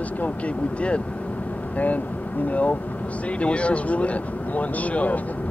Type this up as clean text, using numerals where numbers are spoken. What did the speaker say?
Disco gig we did, and you know, it was just really one show.